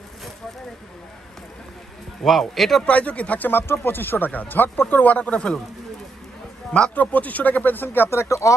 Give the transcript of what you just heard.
Wow, এটার প্রাইসও কি থাকছে মাত্র 2500 টাকা। ঝটপট করে অর্ডার করে ফেলুন, মাত্র 2500 টাকা পেয়েছেন কি আপনারা একটা।